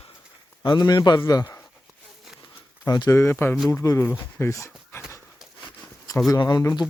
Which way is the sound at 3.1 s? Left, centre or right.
Left.